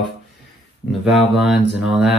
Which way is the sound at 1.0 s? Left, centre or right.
Centre.